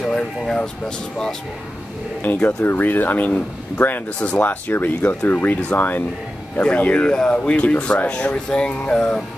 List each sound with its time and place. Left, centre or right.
0.1 s a sound: centre
2.2 s speech: left
2.6 s speech: left; by 9.2 s centre